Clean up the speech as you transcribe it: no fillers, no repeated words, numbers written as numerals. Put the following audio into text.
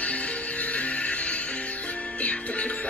يعطيك.